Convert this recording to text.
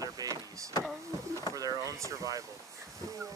Their babies for their own survival.